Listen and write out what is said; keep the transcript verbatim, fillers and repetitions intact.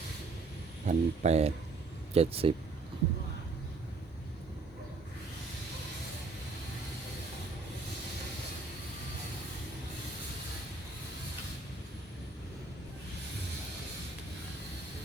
พันแปด เจ็ดสิบ